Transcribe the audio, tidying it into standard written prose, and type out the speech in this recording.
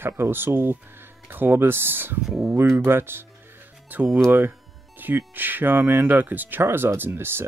Capel Soul, Columbus, Woobat, Willow, Cute Charmander, because Charizard's in this set.